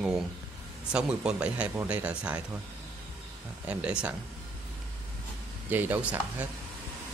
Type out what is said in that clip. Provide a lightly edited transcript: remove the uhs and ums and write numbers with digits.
Nguồn 60V 72V đây là xài thôi. Đó, em để sẵn dây đấu sẵn hết.